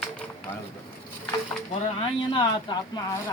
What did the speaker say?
পরে আই না আত্মা।